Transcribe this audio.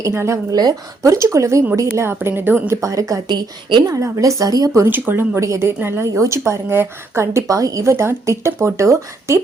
என்னால் அவங்கள புரிஞ்சு கொள்ளவே முடியல அப்படின்னதும், இங்கே பாரு கார்த்தி, என்னால் அவளை சரியாக புரிஞ்சு கொள்ள முடியாது. நல்லா யோசிச்சு பாருங்க, கண்டிப்பாக இவ தான் திட்டம் போட்டு.